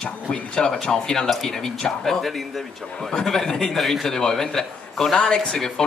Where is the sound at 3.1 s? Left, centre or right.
Centre.